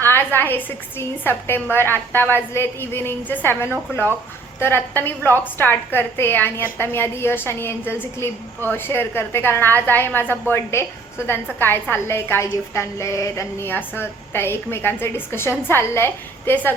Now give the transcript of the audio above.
आज आहे 16 सप्टेंबर. आत्ता वाजलेत इव्हिनिंगचे 7 ओ क्लॉक. तर आत्ता मी व्लॉग स्टार्ट करते आणि आत्ता मी आधी यश आणि एंजलची क्लिप शेअर करते, कारण आज आहे माझा बर्थडे. सो त्यांचं काय चाललंय, काय गिफ्ट आणलंय त्यांनी, असं त्या एकमेकांचं डिस्कशन चाललंय ते.